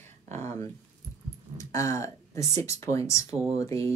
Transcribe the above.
The SIPS points for the